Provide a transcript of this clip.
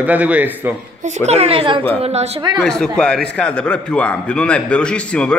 Guardate questo. Questo qua non è tanto veloce, però questo qua riscalda, però è più ampio, non è velocissimo, però.